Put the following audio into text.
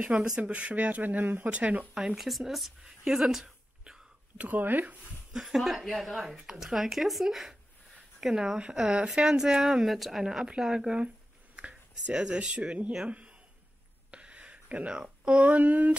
Mich mal ein bisschen beschwert, wenn im Hotel nur ein Kissen ist. Hier sind drei. Ja, drei, stimmt. Drei Kissen. Genau. Fernseher mit einer Ablage. Sehr, sehr schön hier. Genau. Und